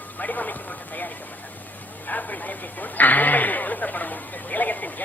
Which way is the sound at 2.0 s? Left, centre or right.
Left.